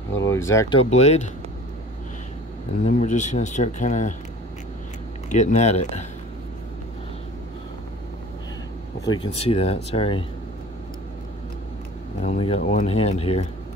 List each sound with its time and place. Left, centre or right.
0.2 s speech: centre
0.7 s speech: left
2.8 s speech: left
5.3 s speech: left
9.0 s speech: centre
12.2 s speech: left